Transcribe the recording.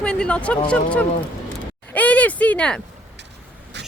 Mendilini al çabuk çabuk çabuk. Elif Sinem.